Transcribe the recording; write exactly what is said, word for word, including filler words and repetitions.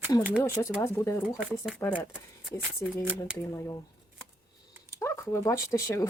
Можливо, щось у вас буде рухатися вперед із цією людиною. Так, ви бачите, що.